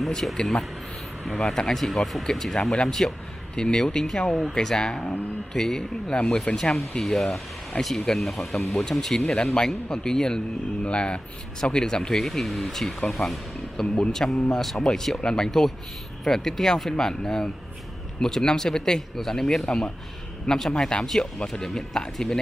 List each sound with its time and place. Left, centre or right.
0.1 s speech: centre
1.9 s speech: centre
7.0 s speech: centre
7.7 s speech: left
8.1 s speech: centre